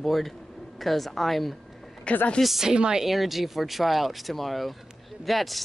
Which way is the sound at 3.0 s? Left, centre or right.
Centre.